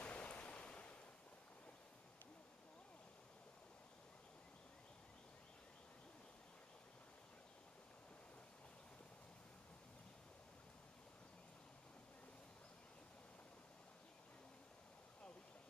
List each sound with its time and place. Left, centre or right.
0.0 s waves: left